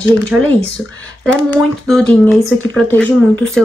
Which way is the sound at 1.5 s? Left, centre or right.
Centre.